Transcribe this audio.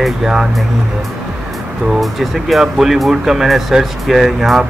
या नहीं है। तो जैसे कि आप बॉलीवुड का मैंने सर्च किया है, यहाँ।